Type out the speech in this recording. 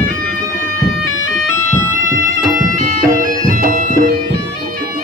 (no speech)